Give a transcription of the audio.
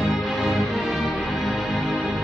(no speech)